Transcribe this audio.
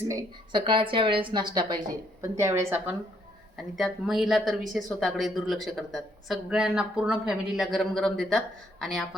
नाही, सकाळच्या वेळेस नाश्ता पाहिजे, पण त्यावेळेस आपण आणि त्यात महिला तर विशेष स्वतःकडे दुर्लक्ष करतात. सगळ्यांना पूर्ण फॅमिलीला गरम गरम देतात आणि आपण.